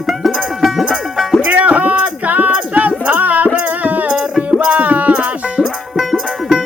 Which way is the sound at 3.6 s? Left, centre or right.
Right.